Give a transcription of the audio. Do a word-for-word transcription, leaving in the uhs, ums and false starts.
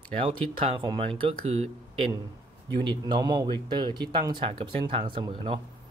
แล้วทิศทางของมันก็คือ n unit normal vector ที่ตั้งฉากกับเส้นทางเสมอเนาะ